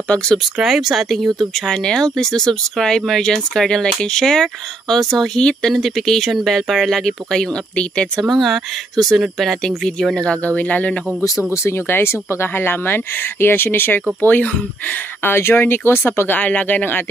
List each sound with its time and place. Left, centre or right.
0.1 s speech: centre
0.6 s speech: centre
1.8 s speech: centre
7.7 s speech: left
8.2 s speech: centre
10.1 s speech: left
11.9 s speech: left
14.9 s speech: left